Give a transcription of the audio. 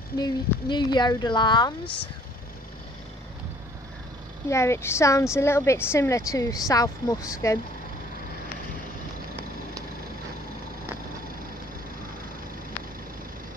New Yodel Arms. Yeah, which sounds a little bit similar to South Muskham.